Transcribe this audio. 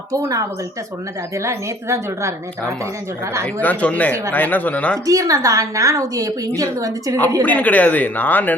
அப்பவும் நான் அவங்கள்ட்ட சொன்னது அதெல்லாம் நேத்து தான் சொல்றாரு, நேத்து ராத்திரி தான் சொல்றாரு. அது தான் சொன்னேன். நான் என்ன சொன்னேன்னா, திடீர்னு அந்த ஞான உதயம் எப்ப எங்க இருந்து வந்துச்சுன்னு அப்படின்னு கிடையாது. நான்.